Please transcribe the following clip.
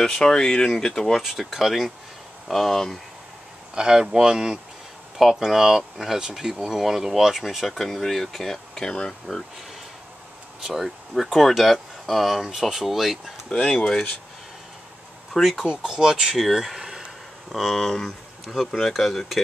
Sorry you didn't get to watch the cutting. I had one popping out and had some people who wanted to watch me, so I couldn't video camera or sorry, record that. It's also late. But anyways, pretty cool clutch here. I'm hoping that guy's okay.